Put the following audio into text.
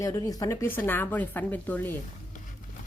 แล้วเดี๋ยวนี้ฝันเป็นปริศนา บ่ได้ฝันเป็นตัวเลข